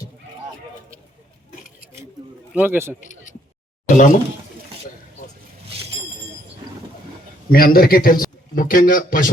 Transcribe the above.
Okay sir. మీ అందరికీ తెలుసు, ముఖ్యంగా పశు.